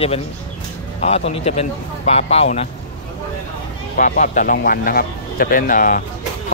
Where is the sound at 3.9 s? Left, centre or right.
Left.